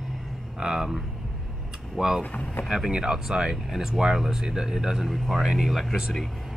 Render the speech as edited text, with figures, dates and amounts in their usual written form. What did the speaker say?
While having it outside, and it's wireless, it doesn't require any electricity.